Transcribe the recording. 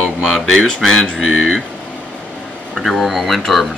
My Davis Manage view, right there where my wind turbines.